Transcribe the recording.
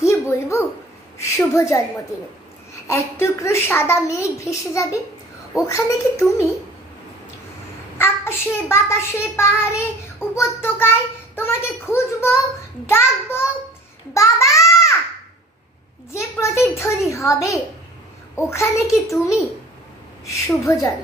কি বলবো, শুভ জন্মদিন। এক টুকরো সাদা মেঘ ভেসে যাবে, ওখানে কি তুমি? আকাশে বাতাসে পাহাড়ে উপত্যকায় তোমাকে খুঁজবো, ডাকবো, বাবা! যে প্রতিধ্বনি হবে, ওখানে কি তুমি? শুভ জন্ম।